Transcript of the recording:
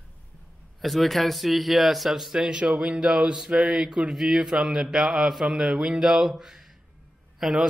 As we can see here, substantial windows, very good view from the window, and also.